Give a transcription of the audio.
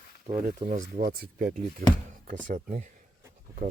Туалет у нас 25 літрів касетний. Покажу.